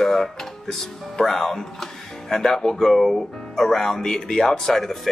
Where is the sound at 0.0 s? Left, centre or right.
Centre.